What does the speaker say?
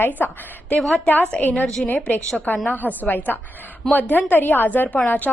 यायचा तेव्हा त्याच एनर्जीने प्रेक्षकांना हसवायचा. मध्यंतरी आजारपणाच्या.